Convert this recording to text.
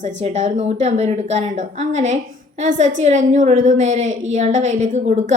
സച്ചിയേട്ടാ, ഒരു 150 രൂപ എടുക്കാനുണ്ടോ? അങ്ങനെ സച്ചി ഒരു 500 എടുത്ത് നേരെ ഇയാളുടെ കയ്യിലേക്ക് കൊടുക്കുക.